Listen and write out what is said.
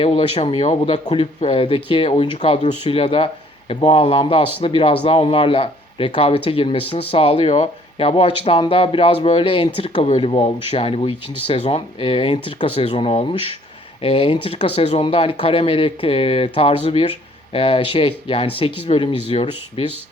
Ulaşamıyor. Bu da kulüpteki oyuncu kadrosuyla da bu anlamda aslında biraz daha onlarla rekabete girmesini sağlıyor. Ya bu açıdan da biraz böyle entrika bölümü olmuş, yani bu ikinci sezon entrika sezonu olmuş. Entrika sezonunda hani Kara Melek tarzı bir şey, yani 8 bölüm izliyoruz biz.